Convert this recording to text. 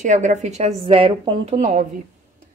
O grafite é 0,9.